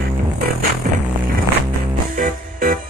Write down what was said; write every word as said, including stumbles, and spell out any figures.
(no speech)